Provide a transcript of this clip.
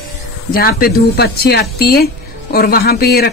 जहाँ पे धूप अच्छी आती है और वहां पे ये।